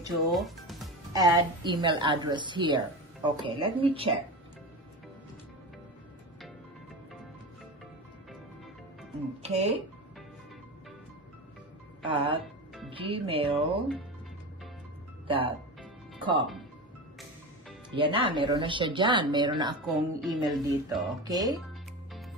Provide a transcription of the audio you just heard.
To add email address here. Okay, let me check. Okay. At gmail.com. Yan na, meron na siya dyan. Meron na akong email dito, okay?